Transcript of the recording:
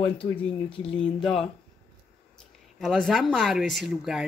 O anturinho, que lindo, ó. Elas amaram esse lugar,